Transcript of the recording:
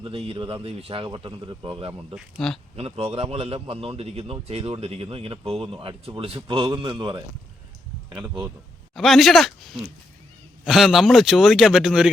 ഈ 20-ാം തീയതി വിശാഖപട്ടണത്തിലൊരു പ്രോഗ്രാമുണ്ട്. അങ്ങനെ പ്രോഗ്രാമുകളെല്ലാം വന്നുകൊണ്ടിരിക്കുന്നു, ചെയ്തുകൊണ്ടിരിക്കുന്നു, ഇങ്ങനെ പോകുന്നു, അടിച്ചു പൊളിച്ച് പോകുന്നു എന്ന് പറയാം. അങ്ങനെ പോകുന്നു. അപ്പൊ അനീഷേട്ടാ, നമ്മൾ ചോദിക്കാൻ പറ്റുന്ന ഒരു